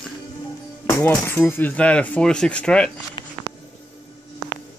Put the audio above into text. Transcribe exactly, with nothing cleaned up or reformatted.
You want proof is not a forty-six Strat?